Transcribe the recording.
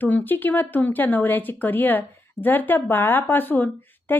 तुमची किंवा तुमच्या नवऱ्याची करिअर जर त्या बाळापासून त्या